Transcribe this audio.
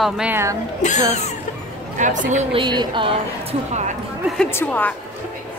Oh man, just absolutely too hot. Too hot.